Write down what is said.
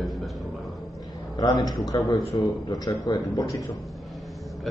Bez problema. Radnički u Kragujevcu dočekuje Dubočicu.